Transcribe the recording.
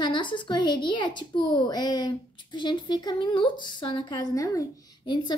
A nossas correrias, tipo, a gente fica minutos só na casa, né, mãe? A gente só